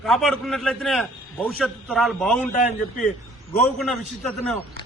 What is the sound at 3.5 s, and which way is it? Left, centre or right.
A man's voice, centre.